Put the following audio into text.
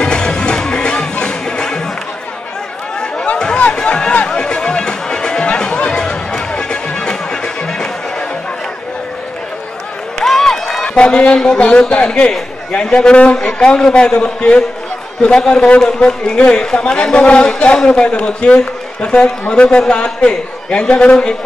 विनोद दांडगे यांच्याकडून 51 रुपयाचं बक्षीस, सुधाकर भाऊ गणपत इंगळे यांच्याकडून 51 रुपयाचं बक्षीस, तसंच मधुकर लाटे यांच्याकडून.